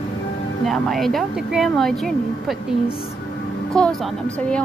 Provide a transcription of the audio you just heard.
Now my adopted grandma Jenny put these clothes on them so they don't